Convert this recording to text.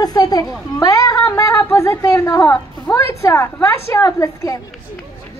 Запросити мега-мега позитивного Вуйця, ваші оплески.